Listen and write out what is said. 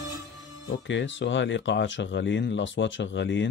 Okay، so هاي الايقاعات شغالين، الأصوات شغالين.